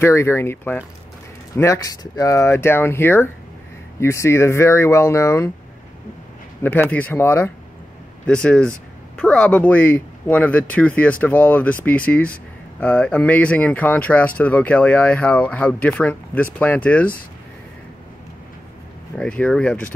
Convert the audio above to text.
Very, very neat plant. Next, down here, you see the very well-known Nepenthes hamata. This is probably one of the toothiest of all of the species. Amazing in contrast to the Vauquelii, how different this plant is. Right here we have just